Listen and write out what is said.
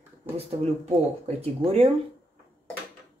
Выставлю по категориям.